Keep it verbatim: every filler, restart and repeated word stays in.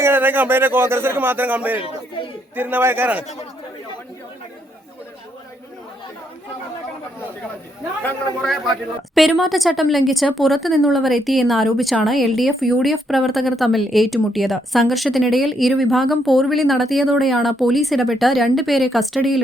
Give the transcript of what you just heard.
Complaint കോൺഗ്രസ്സുകാർക്ക് മാത്രം complaint, തിരുനാവായക്കാരാണ്. പെരുമാറ്റച്ചട്ടം ലംഘിച്ച് പുറത്തുനിന്നുള്ളവർ എത്തിയെന്നാരോപിച്ചാണ് L D F U D F പ്രവർത്തകർ തമ്മിൽ ഏറ്റുമുട്ടിയത്. സംഘർഷത്തിനിടയിൽ ഇരുവിഭാഗം പോർവിളി നടത്തിയതോടെയാണ് പോലീസ് ഇടപെട്ട് രണ്ടുപേരെ കസ്റ്റഡിയിൽ.